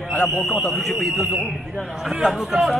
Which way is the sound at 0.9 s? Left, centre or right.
Centre.